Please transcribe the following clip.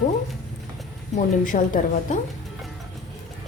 3 నిమిషాల తర్వాత.